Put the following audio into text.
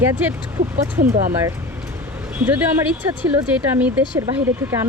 Gadget খুব পছন্দ আমার, যদিও আমার ইচ্ছা ছিল যে এটা আমি দেশের বাইরে থেকে আনার।